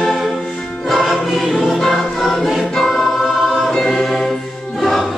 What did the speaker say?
Dar minunată ne pare, dacă